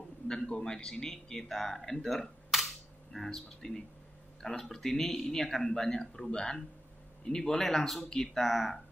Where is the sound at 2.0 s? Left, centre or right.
Centre.